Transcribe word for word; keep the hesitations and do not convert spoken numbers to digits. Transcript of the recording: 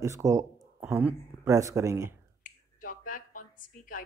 इसको हम प्रेस करेंगे। Talkback on. Speak I.